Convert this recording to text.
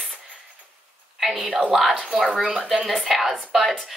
I need a lot more room than this has, but